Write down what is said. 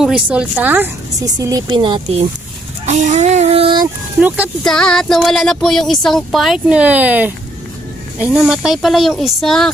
Resulta, sisilipin natin. Ayan, look at that. Nawala na po yung isang partner. Ay, namatay pala yung isa.